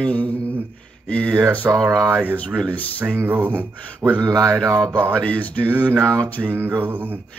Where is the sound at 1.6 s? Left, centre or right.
Right.